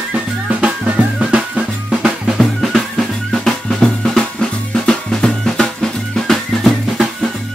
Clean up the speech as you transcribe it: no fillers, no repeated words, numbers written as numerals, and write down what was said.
(no speech)